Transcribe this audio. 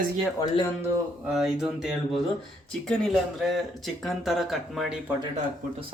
ಒಳ್ಳೆ ಒಂದು ಇದು ಅಂತ ಹೇಳ್ಬೋದು. ಚಿಕನ್ ಇಲ್ಲ ಅಂದರೆ ಚಿಕನ್ ಥರ ಕಟ್ ಮಾಡಿ ಪೊಟ್ಯಾಟೊ ಹಾಕ್ಬಿಟ್ಟು.